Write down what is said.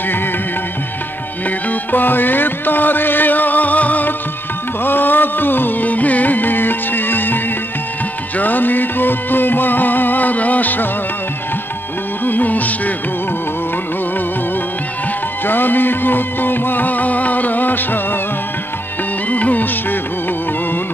নিরুপায়ে তারে আজ ভাগ্য মেনেছি। জানি গো তোমার আশা পূর্ণ সে হলো, জানি গো তোমার আশা পূর্ণ সে হলো।